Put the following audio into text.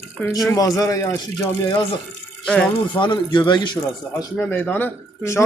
Şu manzara yani şu camiye yazık. Şanlıurfa'nın göbeği şurası. Haşimiye Meydanı.